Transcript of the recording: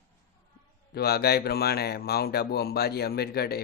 જો આગાહી પ્રમાણે માઉન્ટ આબુ, અંબાજી, અમીરગઢ.